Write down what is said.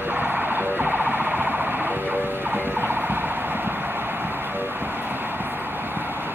(no speech)